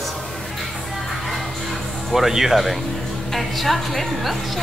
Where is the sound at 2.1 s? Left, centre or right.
Centre.